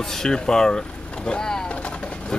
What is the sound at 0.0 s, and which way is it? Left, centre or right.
Speech, centre.